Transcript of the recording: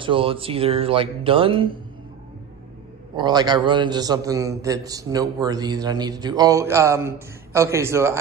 Till it's either like done or like I run into something that's noteworthy that I need to do. Oh, okay, so